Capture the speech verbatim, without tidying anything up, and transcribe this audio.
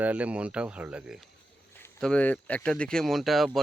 বেড়ালে মনটাও ভালো লাগে। তবে একটা দিকে মনটা।